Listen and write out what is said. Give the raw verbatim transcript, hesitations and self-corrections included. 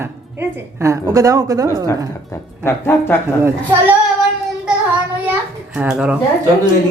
ঠিক আছে। হ্যাঁ, ওকে দাও, ওকে দাও। থাক থাক থাক থাক থাক থাক থাক। চলো এবার মোমটা ধরানো যাক। হ্যাঁ, ধরো। চন্দন।